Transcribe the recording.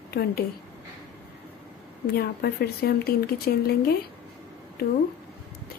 20। यहाँ पर फिर से हम 3 की चेन लेंगे, 2।